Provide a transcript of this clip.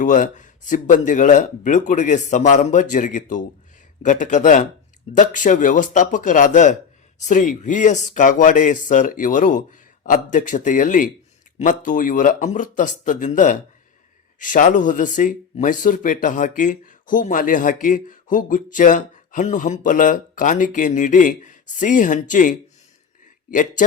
ಸಿಬ್ಬಂದಿಗಳ ಬೀಳ್ಕೊಡುಗೆ ಸಮಾರಂಭ ಜರುಗಿತು. ಘಟಕದ ದಕ್ಷ ವ್ಯವಸ್ಥಾಪಕರಾದ ಶ್ರೀ VS Kagwade sir ಇವರು ಅಧ್ಯಕ್ಷತೆಯಲ್ಲಿ ಮತ್ತು ಇವರ ಅಮೃತಹಸ್ತದಿಂದ ಶಾಲು ಹೊದಿಸಿ, ಮೈಸೂರು ಪೇಟ ಹಾಕಿ, ಹೂಮಾಲೆ ಹಾಕಿ, ಹೂಗುಚ್ಛ, ಹಣ್ಣು ಹಂಪಲ ಕಾಣಿಕೆ ನೀಡಿ, ಸಿಹಿ ಹಂಚಿ ಎಚ್.